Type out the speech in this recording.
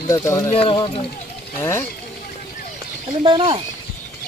হ্যাঁ? সেলিম ভাই না?